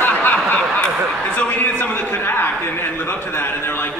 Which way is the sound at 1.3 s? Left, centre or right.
Left.